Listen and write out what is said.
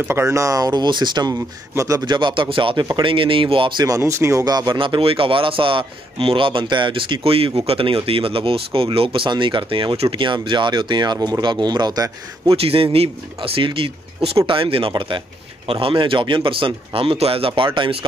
पकड़ना और वो सिस्टम, मतलब जब आप तक उसे हाथ में पकड़ेंगे नहीं वो आपसे मानूस नहीं होगा, वरना फिर वो एक आवारा सा मुर्गा बनता है जिसकी कोई वक़्त नहीं होती, मतलब वो उसको लोग पसंद नहीं करते हैं, वो चुटकियाँ बजा रहे होते हैं और वो मुर्गा घूम रहा होता है। वो चीज़ें नहीं, असील की उसको टाइम देना पड़ता है। और हम हैं जॉबियन पर्सन, हम तो as a part time इस।